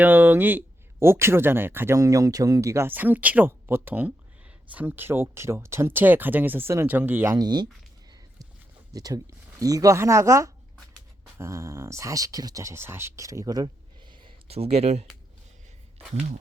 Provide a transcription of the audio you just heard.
가정이 5kg잖아요. 가정용 전기가 3kg, 보통 3kg, 5kg. 전체 가정에서 쓰는 전기 양이 이거 하나가 40kg짜리, 40kg. 이거를 두 개를.